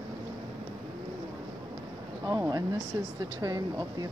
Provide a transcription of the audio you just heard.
Oh, and this is the tomb of the